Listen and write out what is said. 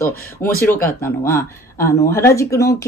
と面白かったのは、原宿の